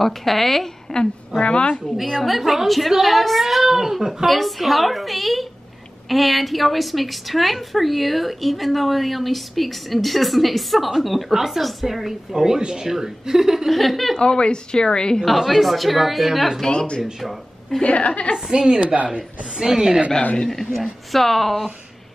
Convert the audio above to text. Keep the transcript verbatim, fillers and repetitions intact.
Okay, and Grandma? The Olympic Homeschool gymnast room. is healthy, and he always makes time for you, even though he only speaks in Disney song lyrics. Also very, very gay. Always cheery. Always cheery. Always cheery and upbeat. Mom being shot. Yeah. Singing about it. Singing about it. Yeah. So.